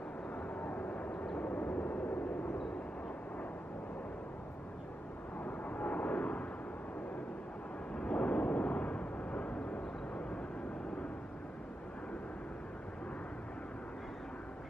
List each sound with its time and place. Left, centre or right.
0.6 s vehicle: left
1.2 s vehicle: left
1.5 s vehicle: left
5.4 s vehicle: left
7.9 s a sound: left